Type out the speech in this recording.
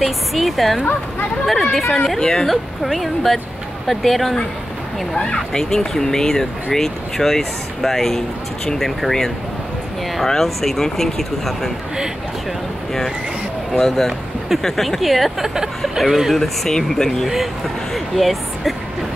They see them a little different. They don't look Korean, but they don't, you know. I think you made a great choice by teaching them Korean. Yeah. Or else I don't think it would happen. True. Yeah. Well done. Thank you. I will do the same than you. Yes.